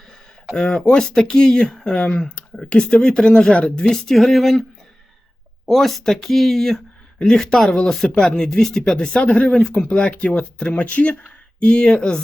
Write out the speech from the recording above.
Ось такий кистевий тренажер 200 гривень. Ось такий ліхтар велосипедний 250 гривень, в комплекті от тримачі. І